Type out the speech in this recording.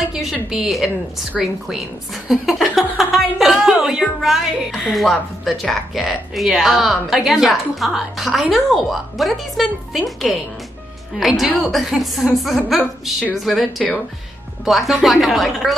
Like you should be in Scream Queens. I know, you're right. I love the jacket. Yeah. Again, not too hot. I know. What are these men thinking? I do. The shoes with it too. Black on black on black.